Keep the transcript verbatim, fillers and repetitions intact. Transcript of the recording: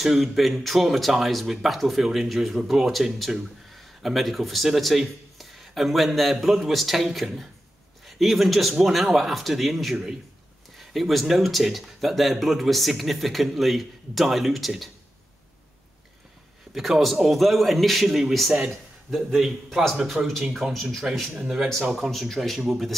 Who'd been traumatized with battlefield injuries were brought into a medical facility, and when their blood was taken, even just one hour after the injury, it was noted that their blood was significantly diluted. Because although initially we said that the plasma protein concentration and the red cell concentration will be the